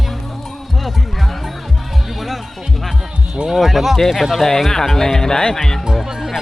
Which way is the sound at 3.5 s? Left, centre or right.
Centre.